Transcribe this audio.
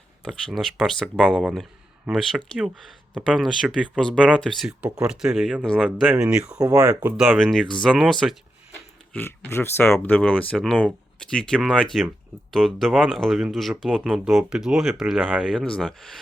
Так що наш персик балований мишаків. Напевно, щоб їх позбирати всіх по квартирі. Я не знаю, де він їх ховає, куди він їх заносить. Вже все обдивилися. Ну, в тій кімнаті то диван, але він дуже плотно до підлоги прилягає. Я не знаю.